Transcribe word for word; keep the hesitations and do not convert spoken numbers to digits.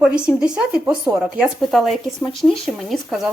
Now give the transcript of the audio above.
По вісімдесят і по сорок. Я спитала, які смачніші, мені сказали.